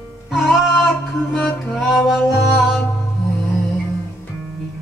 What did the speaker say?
悪魔が笑って。